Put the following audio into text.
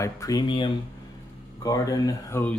My premium garden hose.